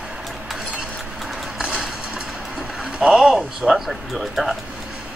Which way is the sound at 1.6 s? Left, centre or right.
Centre.